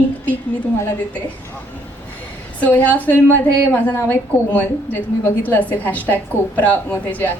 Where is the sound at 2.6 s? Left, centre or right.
Left.